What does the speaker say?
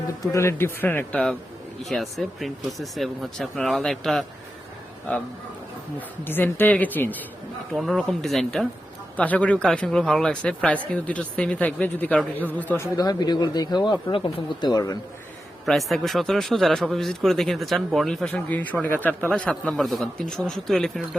কিন্তু totally different একটা ইয়ে আছে প্রিন্ট প্রসেস, এবং হচ্ছে আপনার আলাদা একটা ডিজাইনটাই আর কি চেঞ্জ, একটু অন্যরকম ডিজাইনটা। তো আশা করি কালেকশনগুলো ভালো লাগছে। প্রাইস কিন্তু দুটো সেমই থাকবে। যদি কারো ডিটেলস বুঝতে অসুবিধা হয়, ভিডিওগুলো দেখেও আপনারা কনফার্ম করতে পারবেন। প্রাইস থাকবে 1700। যারা শপে ভিজিট করে দেখে নিতে চান, বর্নিল ফ্যাশন, গ্রিন স্বর্ণিকা, চারতলা, 7 নম্বর দোকান, 369 এলিফেন্ট।